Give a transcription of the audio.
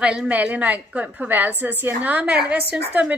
Drille Malle, når jeg går ind på værelset og siger: "Nå Malle, hvad synes du om mit